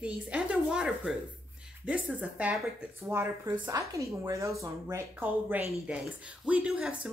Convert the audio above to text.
These, and they're waterproof. This is a fabric that's waterproof, so I can even wear those on cold, rainy days. We do have some